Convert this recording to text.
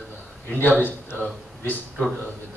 India we stood with.